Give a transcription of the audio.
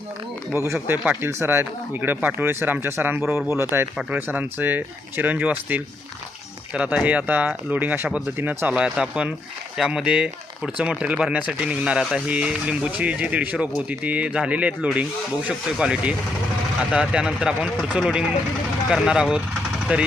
बघू शकतोय पाटील सर आहेत इकडे, पाटोळे सर आमच्या सरांबरोबर बोलत आहेत. पाटोळे सरांचे चिरंजीव असतील. तर आता हे आता लोडिंग अशा पद्धतीनं चालू आहे. आता आपण त्यामध्ये पुढचं मटेरियल भरण्यासाठी निघणार आहे. आता ही लिंबूची जी 150 रोपं होती ती झालेली आहेत लोडिंग, बघू शकतोय क्वालिटी. आता त्यानंतर आपण पुढचं लोडिंग करणार आहोत. तरी.